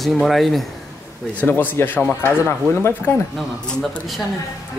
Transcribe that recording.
Morar aí, né? Pois Se não conseguir achar uma casa na rua, ele não vai ficar, né? Não, na rua não dá pra deixar, né?